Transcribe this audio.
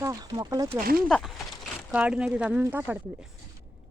మొక్కలు అయితే ఇదంతా గార్డెన్ అయితే ఇదంతా పడుతుంది.